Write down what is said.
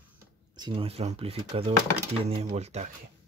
si nuestro amplificador tiene voltaje.